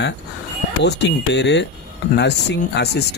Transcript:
Posting பேர் nursing assistant.